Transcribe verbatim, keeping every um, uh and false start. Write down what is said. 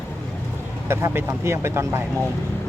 แต่ถ้าไปตอนเที่ยงไปตอนบ่ายโมง